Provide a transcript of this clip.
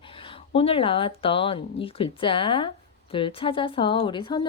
오늘 나왔던 이 글자들 찾아서 우리 선우.